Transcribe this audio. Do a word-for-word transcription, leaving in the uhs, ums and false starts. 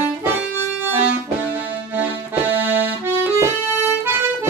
(no speech)